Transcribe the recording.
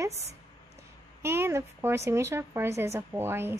And of course, summation of forces of Y.